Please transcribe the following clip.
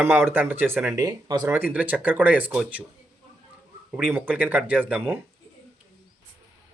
మామిడి తండ్ర చేశానండి. అవసరమైతే ఇందులో చక్కెర కూడా వేసుకోవచ్చు. ఇప్పుడు ఈ ముక్కల కింద కట్ చేద్దాము.